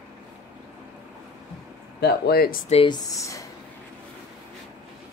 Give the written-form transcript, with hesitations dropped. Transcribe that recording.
That way it stays.